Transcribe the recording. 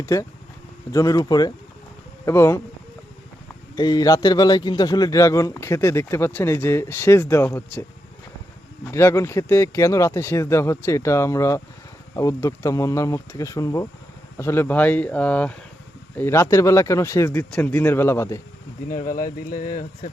জমির উপরে। এবং এই রাতের বেলায় কিন্তু আসলে ড্রাগন খেতে দেখতে পাচ্ছেন এই যে সেচ দেওয়া হচ্ছে। ড্রাগন খেতে কেন রাতে সেচ দেওয়া হচ্ছে এটা আমরা উদ্যোক্তা মুন্নার মুখ থেকে শুনবো। আসলে ভাই, এই রাতের বেলা কেন সেচ দিচ্ছেন দিনের বেলা বাদে? দিনের বেলায় দিলে হচ্ছে।